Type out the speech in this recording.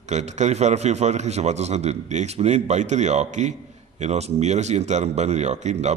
Dit kan nie verder vereenvoudig nie, so wat ons gaan doen. Die eksponent buite die hakie en daar's meer as een term binne die hakie, dan